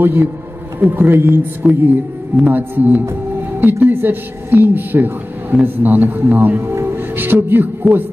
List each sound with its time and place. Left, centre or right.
0.0 s speech: right